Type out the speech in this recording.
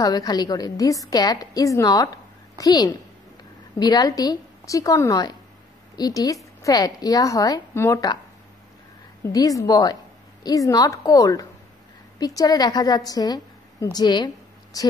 হবে খালি করে। This cat is not thin. বিড়ালটি চিকন নয়। It is fat. ইহা হয় মোটা। This boy is not cold. পিকচারে দেখা যাচ্ছে যে।